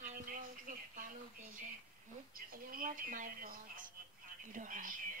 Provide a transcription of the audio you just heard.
My vlogs of Final Vision. I can watch my vlogs. You don't have.